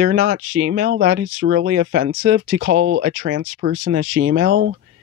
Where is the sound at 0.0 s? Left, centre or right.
Right.